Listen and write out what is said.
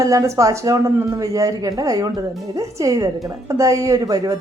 അല്ലാണ്ട് സ്പാച്ചില കൊണ്ടൊന്നും വിചാരിക്കേണ്ട, കൈ കൊണ്ട് തന്നെ ഇത് ചെയ്തെടുക്കണം. അപ്പം ഈ ഒരു പരുവത്തിൽ.